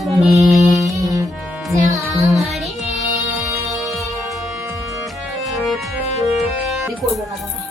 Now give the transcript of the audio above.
করবো না।